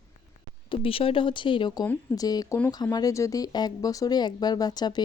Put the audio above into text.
তো বিষয়টা হচ্ছে এরকম যে কোনো খামারে যদি এক বছরে একবার বাচ্চা পেয়ে